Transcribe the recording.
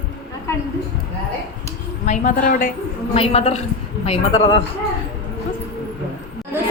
My mother എവിടെ? My mother, my mother അതാ.